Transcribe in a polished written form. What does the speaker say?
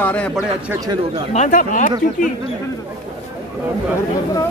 आ रहे हैं, बड़े अच्छे अच्छे लोग आ रहे हैं। मान साहब, आप चूंकि।